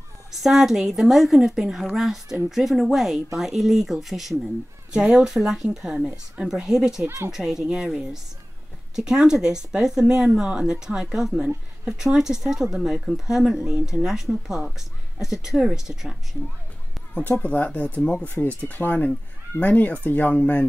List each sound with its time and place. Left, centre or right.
0.3 s a woman's voice: centre
4.9 s speech: centre
17.1 s speech: left